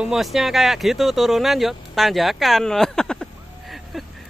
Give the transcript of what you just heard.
Rumusnya kayak gitu, turunan yuk tanjakan.